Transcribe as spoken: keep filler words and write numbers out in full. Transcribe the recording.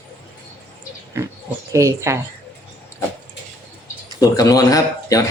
อ่ะโอเคค่ะ สูตรคำนวณครับเดี๋ยว